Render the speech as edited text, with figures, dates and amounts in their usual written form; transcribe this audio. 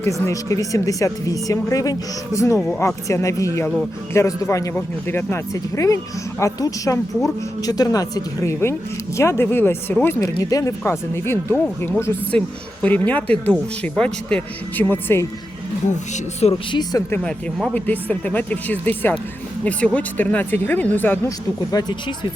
Знижки 88 гривень. Знову акція на віяло для роздування вогню 19 гривень, а тут шампур 14 гривень. Я дивилась розмір, ніде не вказаний. Він довгий, можу з цим порівняти довший. Бачите, чим оцей був 46 сантиметрів, мабуть, десь сантиметрів 60. Всього 14 гривень, ну за одну штуку 26.